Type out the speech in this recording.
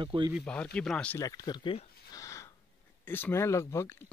कोई भी बाहर की ब्रांच सिलेक्ट करके इसमें लगभग।